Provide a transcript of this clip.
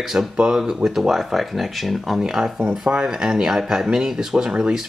Fix a bug with the Wi-Fi connection on the iPhone 5 and the iPad mini. This wasn't released.